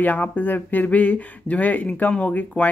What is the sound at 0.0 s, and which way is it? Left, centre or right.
Speech, left.